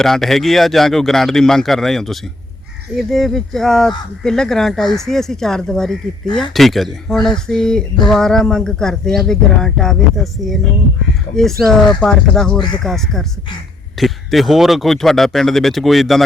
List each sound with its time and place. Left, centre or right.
0.0 s speech: centre
11.6 s speech: centre
12.5 s speech: centre
12.8 s speech: centre